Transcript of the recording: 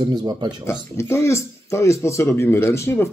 Chcemy złapać ostrość. Tak. I to jest to, co robimy ręcznie, bo